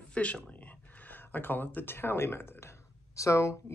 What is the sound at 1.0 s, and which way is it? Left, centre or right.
Speech, left.